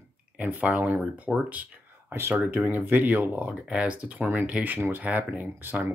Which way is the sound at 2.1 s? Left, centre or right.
Right.